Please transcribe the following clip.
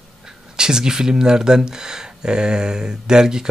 Çizgi filmlerden dergi.